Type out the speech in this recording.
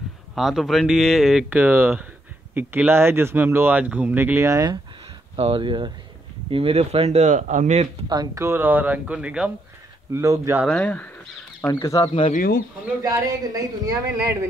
हाँ तो फ्रेंड, ये एक किला है जिसमें हम लोग आज घूमने के लिए आए हैं। और ये मेरे फ्रेंड अमित, अंकुर और अंकुर निगम लोग जा रहे हैं, उनके साथ मैं भी हूँ। हम लोग जा रहे हैं एक नई दुनिया में, नए।